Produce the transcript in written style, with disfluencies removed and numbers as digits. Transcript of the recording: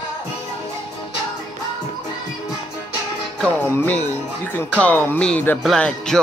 Call me, you can call me the Black Joe.